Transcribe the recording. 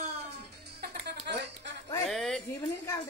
ओए, ओए, जीभ नहीं निकाल।